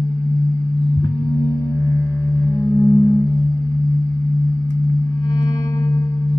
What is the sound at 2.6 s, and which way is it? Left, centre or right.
Music, left.